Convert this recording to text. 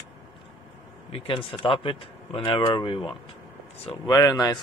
We can set up it whenever we want. So very nice.